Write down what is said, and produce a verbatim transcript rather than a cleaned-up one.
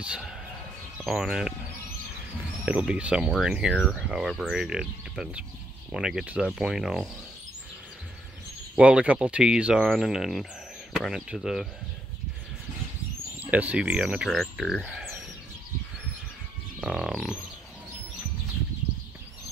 On it. It'll be somewhere in here. However, it, it depends when I get to that point. I'll weld a couple T's on and then run it to the S C V on the tractor. Um,